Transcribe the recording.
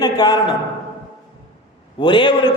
காரணம்? ஒரே ஒரு